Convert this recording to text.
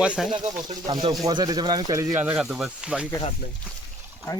उपवास आहे आमचा, उपवास आहे, त्याच्यामुळे आम्ही कलेजी कांदा खातो बस, बाकी काय खात नाही.